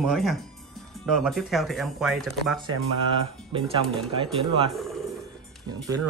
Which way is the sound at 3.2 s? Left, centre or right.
Centre.